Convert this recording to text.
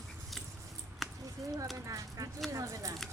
কিছুই হবে না, কিছুই হবে না।